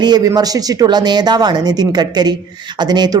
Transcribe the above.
വിമർശിച്ചിട്ടുള്ള നേതാവാണ് നിതിൻ ഗഡ്കരി. അതിനെ